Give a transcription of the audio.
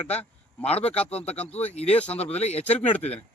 ಮಾಡ್ಬೇಕಾಗ್ತಕ್ಕಂಥದ್ದು ಇದೇ ಸಂದರ್ಭದಲ್ಲಿ ಎಚ್ಚರಿಕೆ ನೀಡ್ತಿದ್ದೇನೆ.